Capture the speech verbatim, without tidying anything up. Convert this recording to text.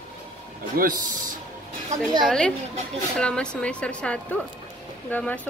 Bagus. Dan kali selama semester satu nggak masuk.